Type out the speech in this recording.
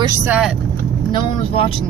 Wish that no one was watching.